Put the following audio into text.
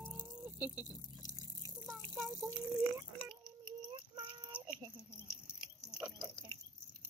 Cái bàn tay của em ghét mai, em ghét mai. Mẹ mẹ.